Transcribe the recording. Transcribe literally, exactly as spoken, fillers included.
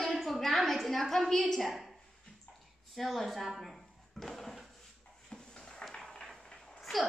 Going to program it in our computer. So let's open it. So.